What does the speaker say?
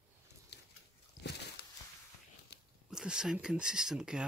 With the same consistent